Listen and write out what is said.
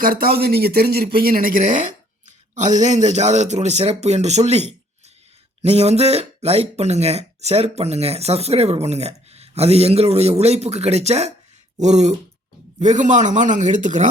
கருத்தாவது நீங்கள் தெரிஞ்சிருப்பீங்கன்னு நினைக்கிறேன். அதுதான் இந்த ஜாதகத்தினுடைய சிறப்பு என்று சொல்லி, நீங்கள் வந்து லைக் பண்ணுங்கள், ஷேர் பண்ணுங்கள், சப்ஸ்கிரைபர் பண்ணுங்கள். அது எங்களுடைய உழைப்புக்கு கிடைச்ச ஒரு வெகுமானமாக நாங்கள் எடுத்துக்கிறோம்.